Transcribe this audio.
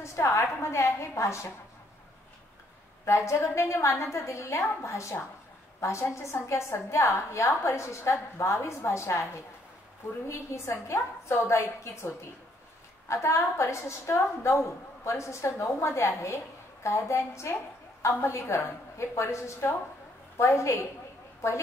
परिशिष्ट 8 मध्ये आहे भाषा. राज्यघटनेने मान्यता दिलेल्या भाषांची संख्या सध्या या परिशिष्टात 22 भाषा आहेत. पूर्वी ही संख्या 14 इतकीच होती. आता परिशिष्ट 9 मध्ये आहे कायद्यांचे अंमलीकरण. हे परिशिष्ट पहिले.